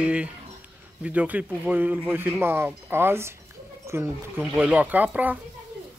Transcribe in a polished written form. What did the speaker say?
Videoclipul îl voi filma azi, când voi lua capra.